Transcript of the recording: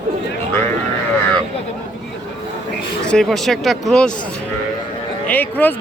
সেই পাশে একটা ক্রস, এই ক্রস।